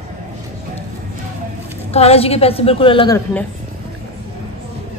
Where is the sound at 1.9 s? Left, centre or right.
Centre.